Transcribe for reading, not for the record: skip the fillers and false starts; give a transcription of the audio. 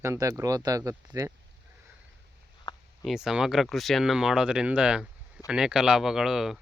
ಅಂತ ಗ್ರೋತ್ ಆಗುತ್ತದೆ. ಈ ಸಮಗ್ರ ಕೃಷಿಯನ್ನು ಮಾಡೋದರಿಂದ ಅನೇಕ ಲಾಭಗಳು.